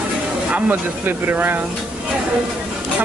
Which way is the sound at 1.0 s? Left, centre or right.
Right.